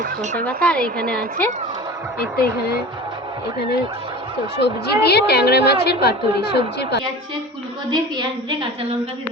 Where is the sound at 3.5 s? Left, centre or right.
Left.